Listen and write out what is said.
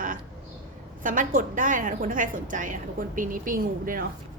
สามารถกดได้นะคะทุกคนถ้าใครสนใจนะคะทุกคนปีนี้ปีงูด้วยเนาะ